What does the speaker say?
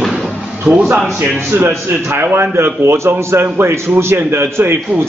图上显示的是台湾的国中生会出现的最复。